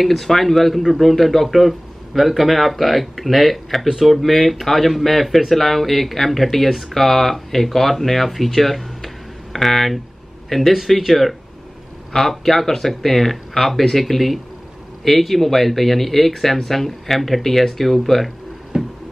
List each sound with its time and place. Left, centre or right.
0.0 s speech: centre
11.0 s speech: centre
12.1 s speech: centre
18.7 s a sound: right